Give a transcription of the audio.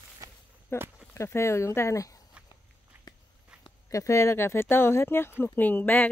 Đó, cà phê của chúng ta này. Cà phê là cà phê tơ hết nhá, 1.300.